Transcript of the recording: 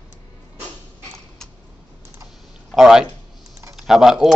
All right, how about